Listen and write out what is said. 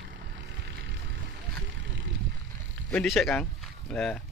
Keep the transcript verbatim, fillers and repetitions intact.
Kowe dhisik, Kang. Lah.